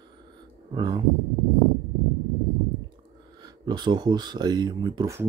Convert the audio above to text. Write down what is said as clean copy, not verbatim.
¿Verdad? Los ojos ahí muy profundos.